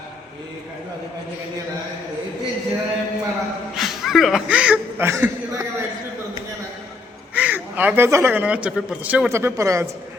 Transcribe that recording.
हे काय झालं माहिती का? टेन्शन आहे मला. टेन्शन आहे का नाही पेपरचं काय नाही. अभ्यास झाला का नाही आजच्या पेपरचा? शेवटचा पेपर आहे आज.